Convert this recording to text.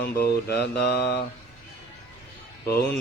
Sambuddhassa.